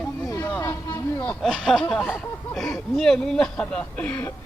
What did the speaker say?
Не, не надо.